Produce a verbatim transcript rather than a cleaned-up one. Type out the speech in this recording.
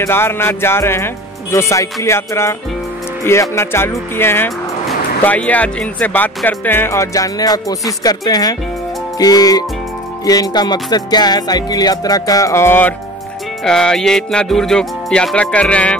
केदारनाथ जा रहे हैं, जो साइकिल यात्रा ये अपना चालू किए हैं। तो आइए आज इनसे बात करते हैं और जानने का कोशिश करते हैं कि ये इनका मकसद क्या है साइकिल यात्रा का, और ये इतना दूर जो यात्रा कर रहे हैं।